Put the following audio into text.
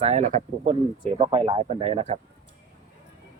ายแล้วครับผู้คนเสียบ่ค่อยหลายปานใดนะครับ